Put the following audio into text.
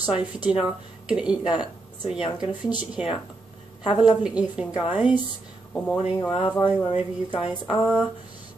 Say for dinner, gonna eat that. So yeah, I'm gonna finish it here. Have a lovely evening, guys, or morning, or arvo, wherever you guys are.